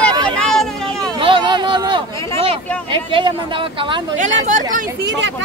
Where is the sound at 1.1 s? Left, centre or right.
Right.